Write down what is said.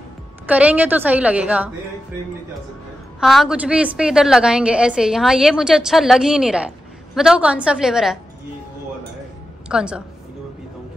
करेंगे तो सही लगेगा। हाँ कुछ भी इस पे इधर लगाएंगे ऐसे। यहाँ ये मुझे अच्छा लग ही नहीं रहा है। बताओ कौन सा फ्लेवर है? ये वो वाला है। कौन सा? जो मैं पीता हूँ।